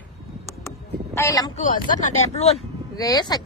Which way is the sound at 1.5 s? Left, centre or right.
Left.